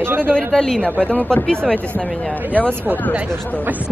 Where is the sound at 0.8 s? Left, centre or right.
Left.